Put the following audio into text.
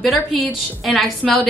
Bitter Peach, and I smelled